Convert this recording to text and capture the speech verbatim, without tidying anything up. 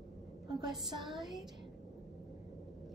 Feng Kuai side.